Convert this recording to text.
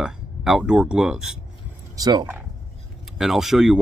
outdoor gloves. So, and I'll show you